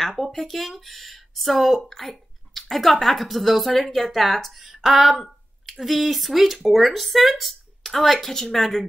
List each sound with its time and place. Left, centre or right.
0.2 s speech: centre